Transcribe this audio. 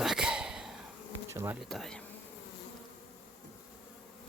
Так, бджола літає.